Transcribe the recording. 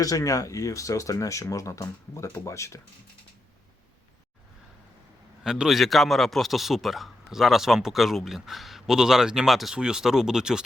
І все остальне, що можна там буде побачити. Друзі, камера просто супер. Зараз вам покажу, блін. Буду зараз знімати свою стару, буду цю.